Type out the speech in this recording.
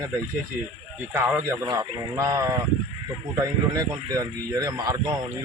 దయచేసి ఈ కాలువకి అతను ఉన్న తక్కువ టైంలోనే కొంత దానికి ఏదే మార్గం.